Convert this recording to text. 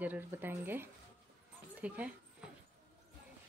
ज़रूर बताएंगे, ठीक है।